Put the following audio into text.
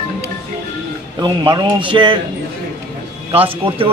এবং মানুষের কাজ করতে।